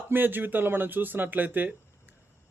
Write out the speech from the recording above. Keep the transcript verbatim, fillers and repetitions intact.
ఆత్మీయ జీవితంలో మనం చూసినట్లయితే.